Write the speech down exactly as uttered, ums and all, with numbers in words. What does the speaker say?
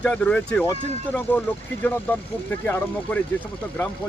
পঞ্চায়েত রয়েছে, অচিন্ত্যনগর, লক্ষ্মী জনার্দনপুর থেকে আরম্ভ করে যে সমস্ত গ্রাম।